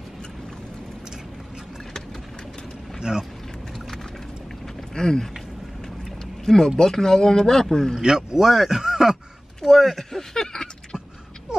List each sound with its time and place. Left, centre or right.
3.0 s speech: right
4.9 s speech: left
6.4 s speech: left
8.0 s speech: right
9.6 s speech: centre; by 11.0 s left